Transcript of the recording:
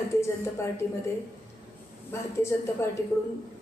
भारतीय जनता पार्टीमध्ये भारतीय जनता पार्टीकडून.